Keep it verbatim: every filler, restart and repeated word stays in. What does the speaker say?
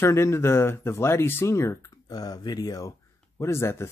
Turned into the, the Vladdy Senior uh, video. What is that, the